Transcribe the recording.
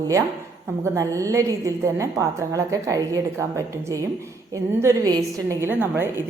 നമുക്ക് നല്ല രീതിയിൽ തന്നെ പാത്രങ്ങളൊക്കെ കഴുകിയെടുക്കാൻ പറ്റും ചെയ്യും. എന്തൊരു വേസ്റ്റ് ഉണ്ടെങ്കിലും നമ്മൾ.